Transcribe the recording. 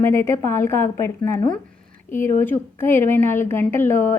మీద అయితే పాలు కాగపెడుతున్నాను. ఈరోజు ఒక్క 24 గంటల్లో.